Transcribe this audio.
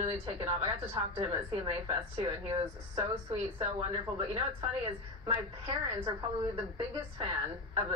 Really taken off. I got to talk to him at CMA Fest too, and he was so sweet, so wonderful. But you know what's funny is my parents are probably the biggest fan of the